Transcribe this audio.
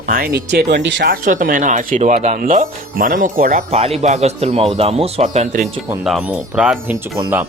ఆయన ఇచ్చేటువంటి శాశ్వతమైన ఆశీర్వాదంలో మనము కూడా పాలిభాగస్తులం అవుదాము, స్వతంత్రించుకుందాము. ప్రార్థించుకుందాం.